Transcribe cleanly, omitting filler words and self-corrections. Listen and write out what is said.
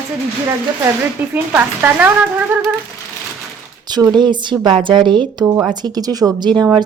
রিধির আজকে favourite tiffin pasta. নাও না, ধরো ধরো ধরো। চলে এসেছি বাজারে। তো আজকে কিছু সবজি নেওয়ার।